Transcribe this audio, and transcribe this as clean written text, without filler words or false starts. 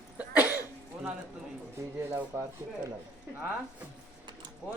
कोण आलात तुम्ही? डीजे लाव का ऑर्केस्ट्रा लाव? हा, कोण?